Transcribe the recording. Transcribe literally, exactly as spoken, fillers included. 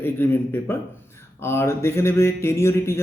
Agreement paper. আর দেখে নেবে টেনিওরিটি।